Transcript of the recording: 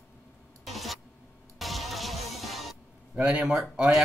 Galerinha, olha.